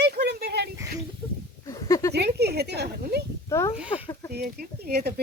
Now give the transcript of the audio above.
ખોલમ બેહાડી. ઝીણકી હતી બહાર નહીં. તો તે ઝીણકી એ તો.